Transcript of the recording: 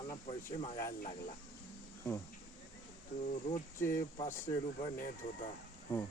मला पैसे मागायला लागला. हो. तो रोजचे 500 रुपये नेत होता. हो.